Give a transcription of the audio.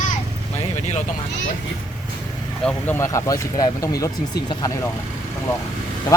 ไม่วันนี้เราต้องมาขับ110เดี๋ยวผมต้องมาขับ110ก็ได้ มันต้องมีรถซิ่งๆสักคันให้ลองนะต้องลองแต่ว่า